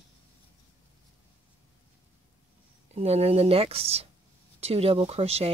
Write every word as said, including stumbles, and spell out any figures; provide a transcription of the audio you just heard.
And then in the next two double crochet,